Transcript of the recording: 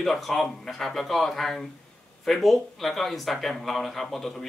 .com นะครับแล้วก็ทาง Facebook แล้วก็ Instagram ของเรานะครับ Moto